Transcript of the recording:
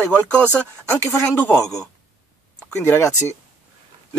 Qualcosa anche facendo poco. Quindi ragazzi,